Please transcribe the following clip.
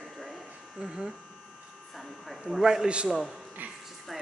Right? Mm-hmm. Sounded quite And rightly slow. Just my